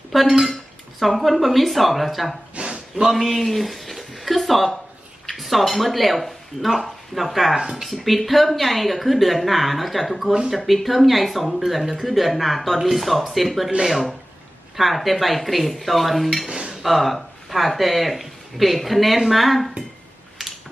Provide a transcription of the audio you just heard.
เพิ่นสองคนบ่มีสอบแล้วจ้ะ บ่มี คือสอบหมดแล้วเนาะแล้วก็สิปิดเทอมใหญ่ก็คือเดือนหน้าเนาะจ้ะทุกคนจะปิดเทอมใหญ่2 เดือนก็คือเดือนหน้าตอนนี้สอบเสร็จเบิดแล้ว ถ้าแต่ใบเกรดตอน ถ้าแต่เกรดคะแนนมา